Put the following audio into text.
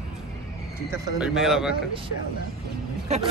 Quem tá falando mal Pode me gravar, é o cara. Michel, né?